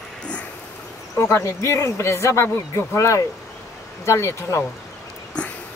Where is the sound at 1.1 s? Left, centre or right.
Left.